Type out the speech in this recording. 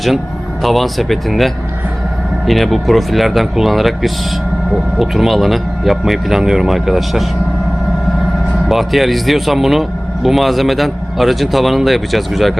Aracın tavan sepetinde yine bu profillerden kullanarak bir oturma alanı yapmayı planlıyorum arkadaşlar. Bahtiyar, izliyorsan bunu, bu malzemeden aracın tavanını da yapacağız güzel.